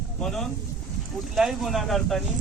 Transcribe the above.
म्हणून कुठलाही गुन्हा करताना.